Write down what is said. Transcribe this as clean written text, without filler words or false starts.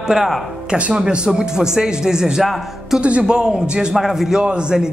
Para que Hashem abençoe muito vocês, desejar tudo de bom, dias maravilhosos, alegria.